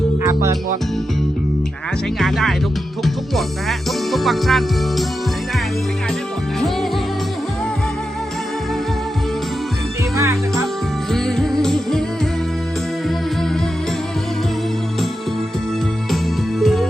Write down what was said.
เปิดหมด นะฮะใช้งานได้ทุกทุกทุกหมดนะฮะทุกทุกฟังก์ชัน ใช้ได้ใช้งานได้หมดนะ เสียงดีมากนะครับ